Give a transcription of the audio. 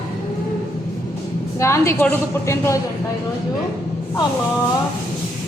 గాంధీ కొడుకు పుట్టినరోజు అంట ఈరోజు. అలా.